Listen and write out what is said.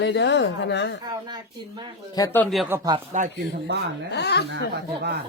เลยเด้อคณะ ข้าวน่ากินมากเลย แค่ต้นเดียวก็ผัดได้กินทั้งบ้านแล้วคะน้าป้าที่บ้าน